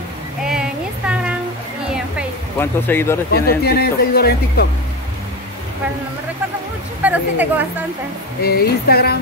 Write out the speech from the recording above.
En Instagram y en Facebook. ¿Cuántos seguidores tienes en TikTok? ¿Seguidores en TikTok? Pues no me recuerdo mucho, pero sí tengo bastante. Instagram.